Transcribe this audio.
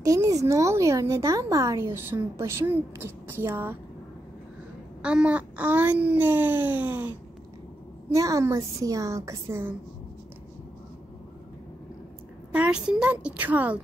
Deniz, ne oluyor? Neden bağırıyorsun? Başım gitti ya. Ama anne. Ne aması ya kızım? Dersimden 2 aldım.